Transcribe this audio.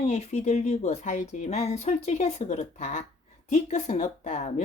휘둘리고 살지만 솔직해서 그렇다. 뒤끝은 없다.